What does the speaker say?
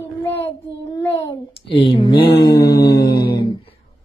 Amen. Amen.